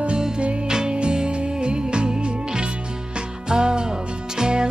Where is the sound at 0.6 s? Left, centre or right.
Right.